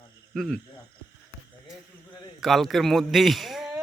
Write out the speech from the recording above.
কালকের মধ্যেই।